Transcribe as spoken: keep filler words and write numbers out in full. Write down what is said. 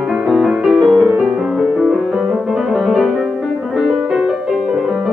(no speech)